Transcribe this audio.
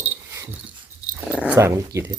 สร้างวิกฤตให้